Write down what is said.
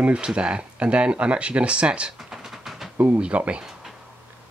Move to there, and then I'm actually going to set... Ooh, he got me.